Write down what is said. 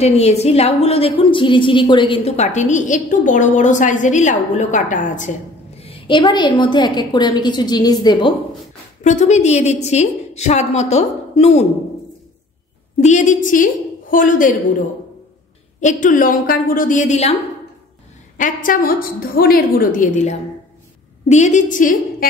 নিয়েছি। লাউগুলো দেখুন ঝিরিঝিরি করে কিন্তু কাটিনি, একটু বড় বড় সাইজেরই লাউগুলো কাটা আছে। এবারে এর মধ্যে এক এক করে আমি কিছু জিনিস দেব। প্রথমে দিয়ে দিচ্ছি স্বাদ মতো নুন, দিয়ে দিচ্ছি হলুদের গুঁড়ো, একটু লঙ্কার গুঁড়ো দিয়ে দিলাম, 1 চামচ ধনের গুঁড়ো দিয়ে দিলাম, দিয়ে দিচ্ছি।